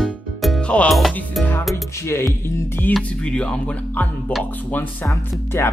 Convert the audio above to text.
Hello, this is Harry J. In this video, I'm gonna unbox one Samsung Tab.